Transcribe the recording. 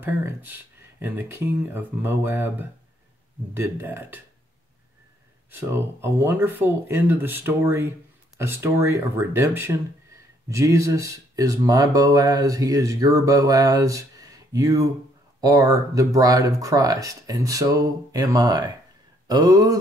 Parents. And the king of Moab did that. So a wonderful end of the story, a story of redemption. Jesus is my Boaz. He is your Boaz. You are the bride of Christ, and so am I. Oh,